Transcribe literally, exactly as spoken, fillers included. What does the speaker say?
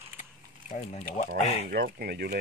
Cái mình đang dụ á. Hỏi rót cái này vô đây.